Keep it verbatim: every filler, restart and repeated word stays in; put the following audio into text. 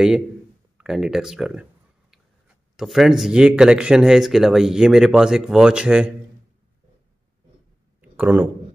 चाहिए, kindly text कर लें। तो फ्रेंड्स ये कलेक्शन है। इसके अलावा ये मेरे पास एक वॉच है क्रोनो।